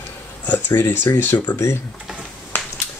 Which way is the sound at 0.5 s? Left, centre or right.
Left.